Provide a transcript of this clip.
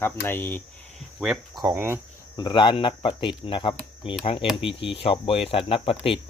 ครับใน เว็บของร้านนักประติดนะครับ มีทั้ง NPT Shop บริษัทนักประติด